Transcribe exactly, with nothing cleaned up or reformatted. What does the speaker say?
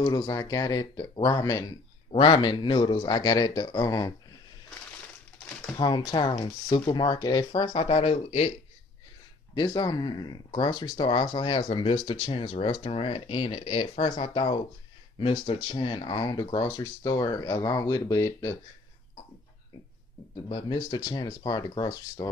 Noodles I got at the ramen ramen noodles I got at the um hometown supermarket. At first I thought it, it this um grocery store also has a Mister Chin's restaurant in it. At first I thought Mister Chin owned the grocery store along with it, but the but Mister Chin is part of the grocery store.